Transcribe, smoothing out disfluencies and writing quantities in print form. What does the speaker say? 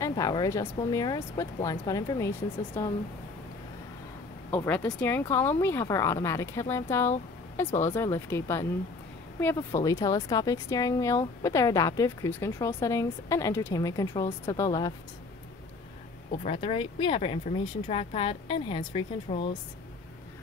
And power adjustable mirrors with blind spot information system. Over at the steering column, we have our automatic headlamp dial, as well as our liftgate button. We have a fully telescopic steering wheel with our adaptive cruise control settings and entertainment controls to the left. Over at the right, we have our information trackpad and hands-free controls.